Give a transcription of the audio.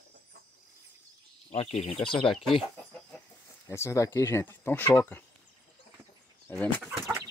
Aqui, gente, essas daqui, gente, estão choca. Tá vendo?